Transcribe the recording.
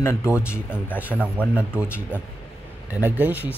Doji ɗin gashi nan, wannan doji ɗin da na gan shi.